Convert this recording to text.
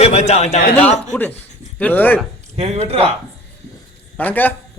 மச்சான் மச்சான் மச்சான். கூடு. ஏய், எனக்கு வெட்டுறா. வணக்கம்.